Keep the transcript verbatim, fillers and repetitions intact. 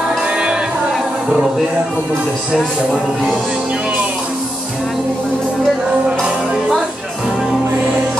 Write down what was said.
Rodea con tu presencia, amado Dios.